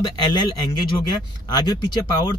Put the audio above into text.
अब LL engage हो गया, आगे पीछे पावर।